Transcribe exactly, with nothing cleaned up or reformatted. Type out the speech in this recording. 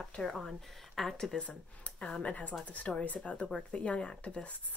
Chapter on activism, um, and has lots of stories about the work that young activists